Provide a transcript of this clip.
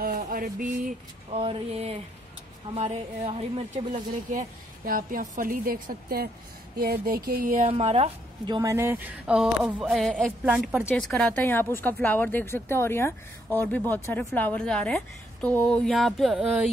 अरबी और ये हमारे हरी मिर्चें भी लग रही है। यहाँ पे आप फली देख सकते हैं। ये देखिए, ये हमारा जो मैंने एक प्लांट परचेज करा था, यहाँ पर उसका फ्लावर देख सकते हैं। और यहाँ और भी बहुत सारे फ्लावर्स आ रहे हैं। तो यहाँ पे।